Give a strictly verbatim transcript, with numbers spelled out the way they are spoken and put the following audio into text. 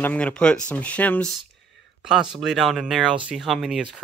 I'm gonna put some shims possibly down in there. I'll see how many is